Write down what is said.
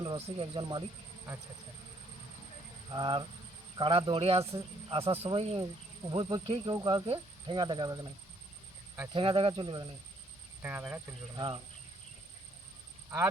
রসিক, একজন মালিক। আচ্ছা আচ্ছা। আর কাড়া দৌড়ে আসার সময় উভয় পক্ষেই কেউ কাউকে ঠেঙা দেখাবে না। ঠেঙা দেখা চলবে না। ঠেঙা দেখা চলবে না। হ্যাঁ। আর।